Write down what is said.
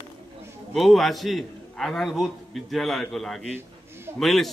बहुभाषी आधारभूत विद्यालयको लागि मैले।